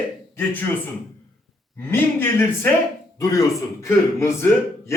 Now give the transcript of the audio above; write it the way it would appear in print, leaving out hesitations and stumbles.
Geçiyorsun. Mim gelirse duruyorsun. Kırmızı.